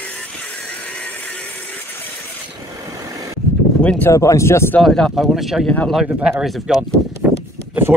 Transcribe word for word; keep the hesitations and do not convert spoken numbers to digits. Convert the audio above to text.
Wind turbine's just started up. I want to show you how low the batteries have gone before.